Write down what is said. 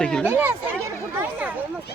Şekilde. Sen gel burada.